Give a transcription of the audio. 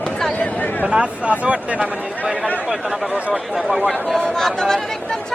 चालेल. पण आज असं वाटतंय ना, म्हणजे बैलगाडीत पळताना बघावं असं वाटतंय. वातावरण एकदम.